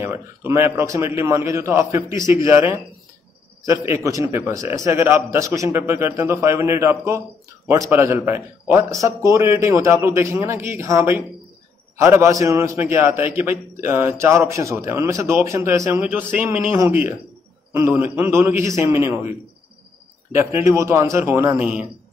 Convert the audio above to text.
Word. तो मैं approximately मान के जो तो आप 50 सीख जा रहे हैं सिर्फ एक क्वेश्चन पेपर से। ऐसे अगर आप 10 क्वेश्चन पेपर करते हैं तो 500 आपको वर्ड्स पता चल पाए। और सब कोरिलेटिंग होता है। आप लोग देखेंगे ना कि हाँ भाई हर बार सिनोनिम्स में क्या आता है कि भाई चार ऑप्शंस होते हैं, उनमें से दो ऑप्शन तो ऐसे होंगे जो सेम मीनिंग होगी, उन दोनों की ही सेम मीनिंग होगी। डेफिनेटली वो तो आंसर होना नहीं है।